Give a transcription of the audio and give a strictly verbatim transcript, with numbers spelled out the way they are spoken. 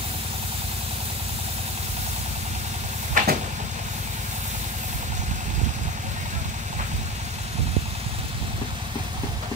(no speech)